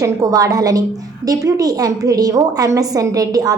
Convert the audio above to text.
కు వాడాలని deputy MPDO MSN Reddy.